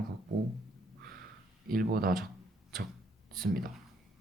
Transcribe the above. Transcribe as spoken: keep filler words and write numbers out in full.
같고 일보다 작, 작습니다.